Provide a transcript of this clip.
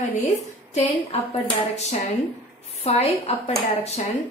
Is 10 upper direction, 5 upper direction.